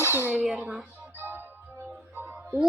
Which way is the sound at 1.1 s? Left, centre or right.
Right.